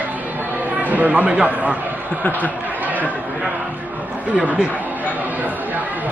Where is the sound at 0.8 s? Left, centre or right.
Right.